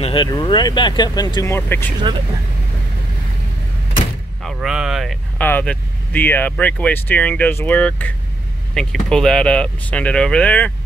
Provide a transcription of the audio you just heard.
The hood right back up and two more pictures of it. All right, the breakaway steering does work. I think you pull that up, send it over there.